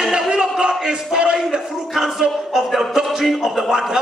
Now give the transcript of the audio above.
And the will of God is following the full counsel of the doctrine of the word of